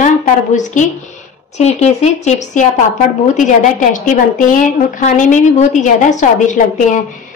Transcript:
तरबूज की छिलके से चिप्स या पापड़ बहुत ही ज़्यादा टेस्टी बनते हैं और खाने में भी बहुत ही ज़्यादा स्वादिष्ट लगते हैं।